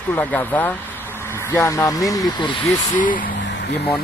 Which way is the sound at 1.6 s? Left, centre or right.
Left.